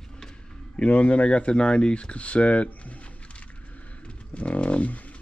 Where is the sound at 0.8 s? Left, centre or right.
Left.